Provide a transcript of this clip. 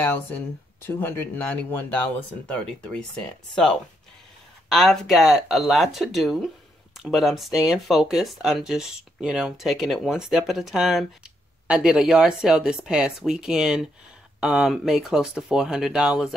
$291.33. So I've got a lot to do, but I'm staying focused. I'm just, you know, taking it one step at a time. I did a yard sale this past weekend, made close to $400.